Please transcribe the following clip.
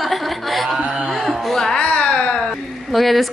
Wow. Wow. Look at this.